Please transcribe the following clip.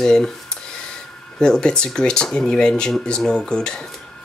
Little bits of grit in your engine is no good.